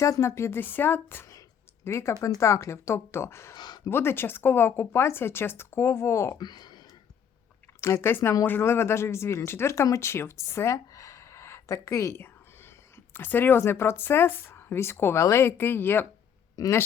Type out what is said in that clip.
На 50, двійка пентаклів. Тобто буде часткова окупація, частково якесь нам можливе навіть звільнення. Четвірка мечів — це такий серйозний процес військовий, але який є не.